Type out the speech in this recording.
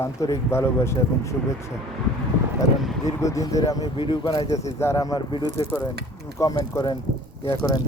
আন্তরিক ভালোবাসা এবং শুভেচ্ছা। কারণ দীর্ঘদিন ধরে আমি ভিডিও বানাইতেছি, যারা আমার ভিডিওতে করেন, কমেন্ট করেন, ইয়া করেন।